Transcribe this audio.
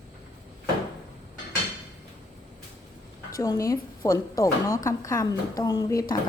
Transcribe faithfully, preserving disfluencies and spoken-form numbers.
ช่วงนี้ฝนตกเนาะค่ำๆต้องรีบทำ